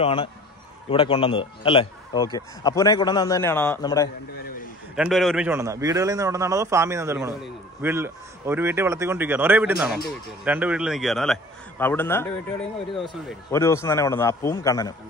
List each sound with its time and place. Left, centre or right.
0.0 s a man's voice: centre
4.9 s a man's voice: centre